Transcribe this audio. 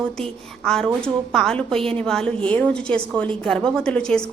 చవితి ఆ రోజు పాలు పొయ్యని వాళ్ళు ఏ రోజు చేసుకోవాలి, గర్భవతులు చేసుకో.